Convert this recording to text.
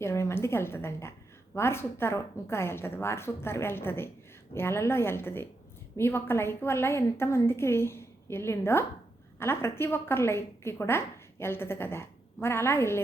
20 మందికి వెళ్తుందంట. వారు చూస్తారు ఇంకా వెళ్తుంది, వారు చూస్తారు వెళ్తుంది, వేలల్లో వెళ్తుంది. మీ ఒక్క లైక్ వల్ల ఎంతమందికి వెళ్ళిందో అలా ప్రతి ఒక్కరి లైక్కి కూడా వెళ్తుంది కదా. మరి అలా వెళ్ళే.